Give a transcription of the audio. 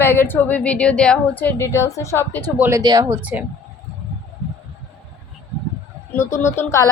ব্যাগের ছবি, ভিডিও দেওয়া হচ্ছে, ডিটেলসে সব কিছু বলে দেওয়া হচ্ছে। নতুন নতুন কালার।